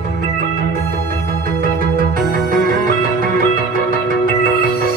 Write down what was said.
(no speech)